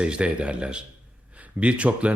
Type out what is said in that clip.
Secde ederler. Birçoklarına